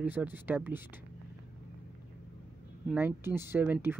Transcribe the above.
Research established 1974.